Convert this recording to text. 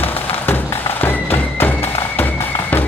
(no speech)